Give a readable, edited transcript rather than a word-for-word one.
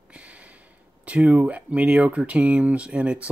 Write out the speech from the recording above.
Two mediocre teams, and it's